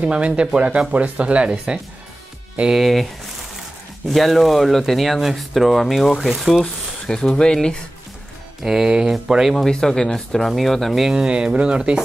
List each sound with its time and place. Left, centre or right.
0.0 s speech: right
2.7 s speech: centre
4.1 s speech: centre
6.6 s speech: centre
8.6 s speech: centre
9.7 s speech: centre
11.1 s speech: centre